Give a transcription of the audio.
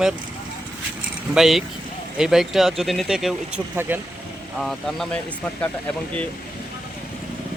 Bike. এই বাইকটা যদি নিতে কেউ ইচ্ছুক থাকেন, তার নামে স্মার্ট কার্ড এবং কি।